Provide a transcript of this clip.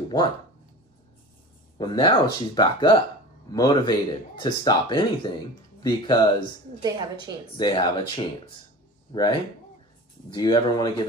One. Well, now she's back up, motivated to stop anything because they have a chance. They have a chance, right? Do you ever want to give